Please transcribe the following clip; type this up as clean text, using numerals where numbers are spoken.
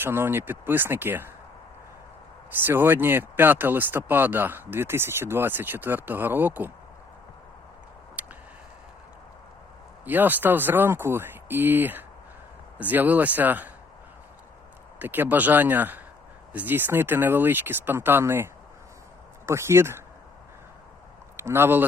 Шановні підписники, сьогодні 5 листопада 2024 року. Я встав зранку, і з'явилося таке бажання здійснити невеличкий спонтанний похід на велосипеді.